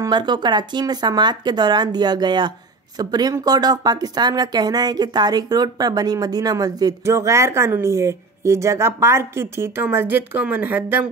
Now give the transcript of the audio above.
को कराची में समाअत के दौरान दिया गया। Supreme court of Pakistan का कहना है कि तारिक रोड पर बनी मदीना मस्जिद जो गैर कानूनी है, ये जगह पार्क की थी तो मस्जिद को मुनहदम।